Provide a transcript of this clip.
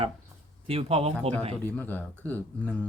ที่พ่อวงกลมให้ สามตัวตัวดีมันก็คือหนึ่ง